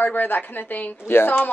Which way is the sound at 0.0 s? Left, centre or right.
Left.